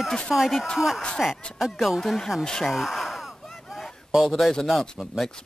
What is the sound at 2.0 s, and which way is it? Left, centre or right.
Speech, centre.